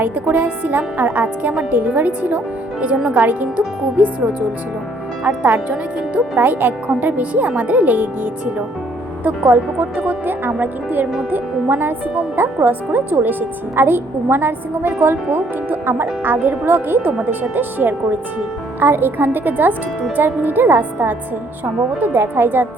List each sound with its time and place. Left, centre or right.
0.0 s speech: right
3.2 s speech: right
17.0 s speech: centre